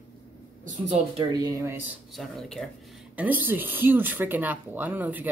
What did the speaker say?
This one's all dirty anyways, so I don't really care. And this is a huge freaking apple. I don't know if you guys